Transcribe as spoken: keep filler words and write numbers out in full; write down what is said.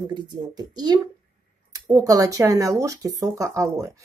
Ингредиенты. И около чайной ложки сока алоэ.